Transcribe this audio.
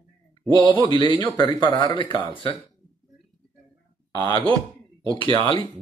Uovo di legno per riparare le calze. Ago, occhiali.